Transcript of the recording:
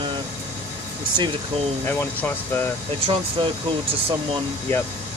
Received a call. I want to transfer. They transfer a call to someone. Yep.